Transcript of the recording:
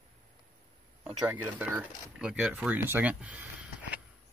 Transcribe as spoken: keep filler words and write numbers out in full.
I'll try and get a better look at it for you in a second.